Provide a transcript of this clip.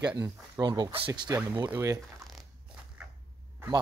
Getting around about 60 on the motorway.